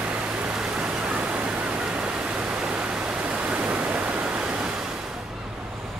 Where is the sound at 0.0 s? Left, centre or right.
Right.